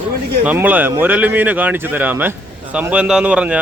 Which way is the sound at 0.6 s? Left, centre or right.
Right.